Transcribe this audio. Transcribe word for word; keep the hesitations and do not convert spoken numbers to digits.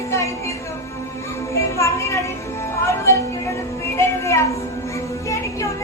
കഴിഞ്ഞിരുന്നു. ഈ മണ്ണിനടിയിൽ ആളുകൾ കിടന്ന് പിടയുകയാ. എനിക്കൊന്ന്.